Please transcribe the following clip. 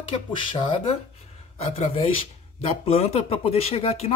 Que é puxada através da planta para poder chegar aqui na